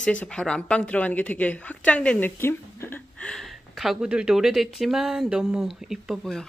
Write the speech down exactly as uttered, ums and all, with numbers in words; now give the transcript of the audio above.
에서 바로 안방 들어가는 게 되게 확장된 느낌? 가구들도 오래됐지만 너무 이뻐 보여.